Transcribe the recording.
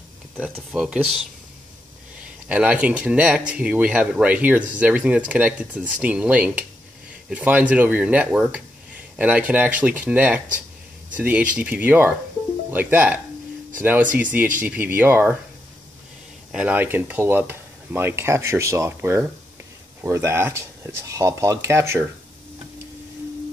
Get that to focus. And I can connect, here we have it right here. This is everything that's connected to the Steam Link. It finds it over your network, and I can actually connect to the HDPVR like that. So now it sees the HDPVR, and I can pull up my capture software for that. It's Hauppauge Capture.